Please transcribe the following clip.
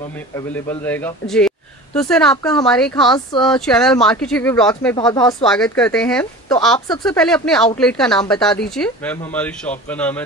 में अवेलेबल रहेगा। जी तो सर आपका हमारे खास channel market review blogs में बहुत बहुत स्वागत करते हैं। तो आप सबसे पहले अपने आउटलेट का नाम बता दीजिए। मैम हमारी शॉप का नाम है।